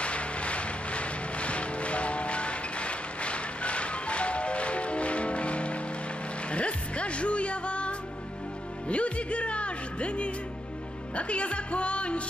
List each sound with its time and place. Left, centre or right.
0.0 s music: left
8.8 s speech: left